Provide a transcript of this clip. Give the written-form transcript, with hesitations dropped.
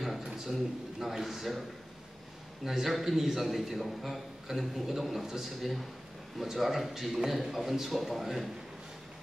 Hna khan cun nai zarhpini zanlei te lawng kha kan i hmuh a donghnak cu a si ve. Mah cu a rak ṭin i a van chuah pah i.